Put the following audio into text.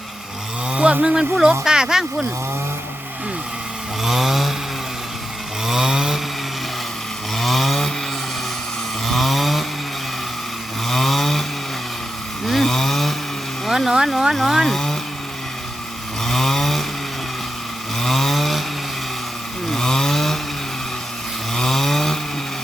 พวกหนึ่งมันผู้โลกกาทางพุ่น นอนนอนนอนนอน